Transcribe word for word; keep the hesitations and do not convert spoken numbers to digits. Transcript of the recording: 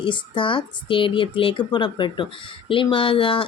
ഇസ്താദ് സ്റ്റേഡിയത്തിലേക്ക് പുറപ്പെട്ടു. ലിമാദ?